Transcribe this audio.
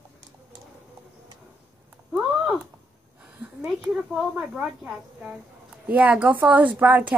Oh! Make sure to follow my broadcast, guys. Yeah, go follow his broadcast.